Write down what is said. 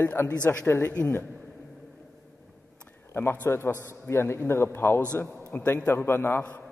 Hält an dieser Stelle inne. Er macht so etwas wie eine innere Pause und denkt darüber nach,